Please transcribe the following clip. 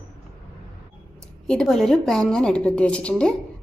ഇതുപോലൊരു പാൻ ഞാൻ അടുപ്പത്ത് വെച്ചിട്ടുണ്ട്.